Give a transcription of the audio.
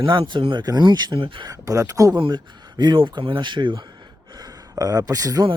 Фінансовими, економічними, податковими вірьовками на шию. По СІЗО.